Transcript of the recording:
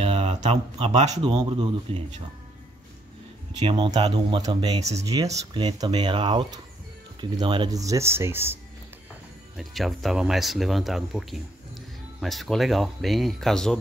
Tá abaixo do ombro do cliente, ó. Eu tinha montado uma também esses dias, o cliente também era alto, só que o guidão era de 16. Ele já tava mais levantado um pouquinho. Mas ficou legal, bem, casou.